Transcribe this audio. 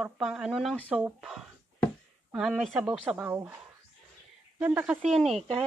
Pang ano ng soap. Mga may sabaw-sabaw. Ganda kasi yan eh. Kahit